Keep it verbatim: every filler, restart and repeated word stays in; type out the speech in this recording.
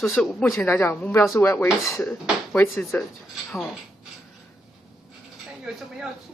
就是目前来讲，目标是维维持维持着，好。那有什么要？